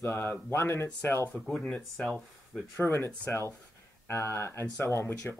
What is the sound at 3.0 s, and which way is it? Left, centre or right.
Speech, left.